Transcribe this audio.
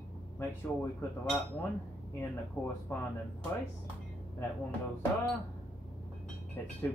Make sure we put the right one in the corresponding place. That one goes there. It's too